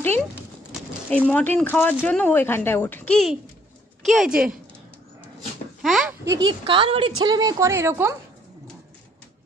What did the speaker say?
Mortein, এই Mortein খাওয়ার জন্য ও এখানটায় ওঠে। কি কি হয়েছে? হ্যাঁ, এ কি কার বাড়ির ছেলে মেয়ে করে এরকম?